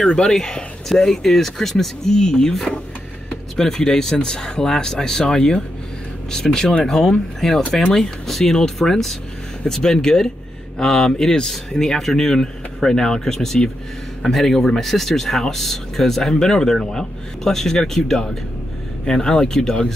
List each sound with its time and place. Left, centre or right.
0.0 s speech: left
2.1 s speech: centre